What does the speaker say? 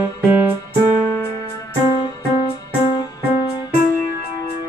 (no speech)